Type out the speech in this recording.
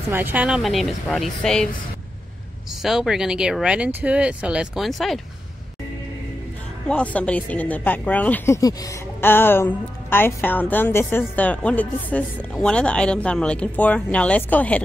To my channel. My name is Rhadi Saves. So we're gonna get right into it. So let's go inside. While somebody's singing in the background, I found them. This is one of the items I'm looking for. Now let's go ahead.